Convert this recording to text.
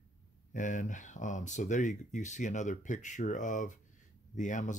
And so there you see another picture of the Amazon.